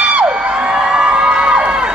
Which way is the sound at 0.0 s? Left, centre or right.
Right.